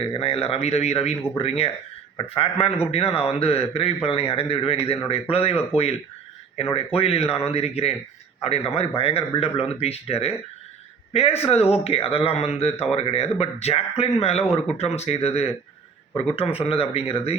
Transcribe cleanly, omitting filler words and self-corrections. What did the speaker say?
ஏன்னா எல்லாம் ரவி ரவி ரவின்னு கூப்பிடுறீங்க, பட் ஃபேட்மேன் கூப்பிட்டீங்கன்னா நான் வந்து பிறவி பலனை அடைந்து விடுவேன், இது என்னுடைய குலதெய்வ கோயில், என்னுடைய கோயிலில் நான் வந்து இருக்கிறேன் அப்படின்ற மாதிரி பயங்கர பில்டப்பில் வந்து பேசிட்டார். பேசுகிறது ஓகே, அதெல்லாம் வந்து தவறு கிடையாது. பட் ஜாக்லின் மேலே ஒரு குற்றம் செய்தது, ஒரு குற்றம் சொன்னது அப்படிங்கிறது.